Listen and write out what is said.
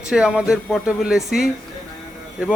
হচ্ছে আমাদের portable AC. এবং।